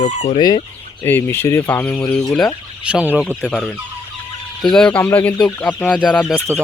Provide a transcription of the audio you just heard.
করে এই মিশরীয় ফাওমি মুরগিগুলো সংগ্রহ করতে পারবেন। তো যাই হোক, আমরা কিন্তু আপনারা যারা ব্যস্ততা।